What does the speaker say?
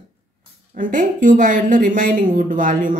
అంటే క్యూబాయిడ్లో remaining wood volume.